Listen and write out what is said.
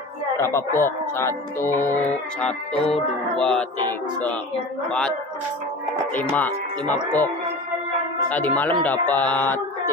Berapa box? 1, 1, 2, 3, 4, 5, 5 box. Tadi malam dapat.